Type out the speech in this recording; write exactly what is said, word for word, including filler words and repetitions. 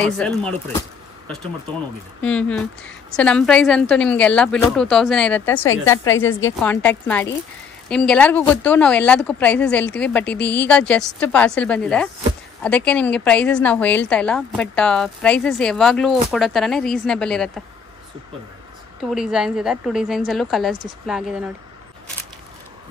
Cell ಮಾಡೋ price customer ತೊಗೊಂಡು ಹೋಗಿದೆ. ಹ್ಞೂ ಹ್ಞೂ ಸೊ ನಮ್ಮ ಪ್ರೈಸ್ ಅಂತೂ ನಿಮಗೆಲ್ಲ below two thousand ಇರುತ್ತೆ. ಸೊ ಎಕ್ಸಾಕ್ಟ್ ಪ್ರೈಸಸ್ಗೆ ಕಾಂಟ್ಯಾಕ್ಟ್ ಮಾಡಿ. ನಿಮ್ಗೆಲ್ಲರಿಗೂ ಗೊತ್ತು, ನಾವು ಎಲ್ಲದಕ್ಕೂ ಪ್ರೈಸಸ್ ಹೇಳ್ತೀವಿ. ಬಟ್ ಇದು ಈಗ ಜಸ್ಟ್ ಪಾರ್ಸೆಲ್ ಬಂದಿದೆ, ಅದಕ್ಕೆ ನಿಮಗೆ ಪ್ರೈಸಸ್ ನಾವು ಹೇಳ್ತಾ ಇಲ್ಲ. ಬಟ್ ಪ್ರೈಸಸ್ ಯಾವಾಗಲೂ ಕೊಡೋ ಥರನೇ ರೀಸನೇಬಲ್ ಇರುತ್ತೆ. Super. Two designs ಇದೆ, ಟೂ ಡಿಸೈನ್ಸಲ್ಲೂ ಕಲರ್ಸ್ ಡಿಸ್ಪ್ಲೇ ಆಗಿದೆ ನೋಡಿ.